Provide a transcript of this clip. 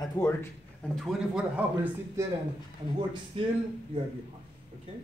At work and 24 hours sit there and work still, you are behind, okay?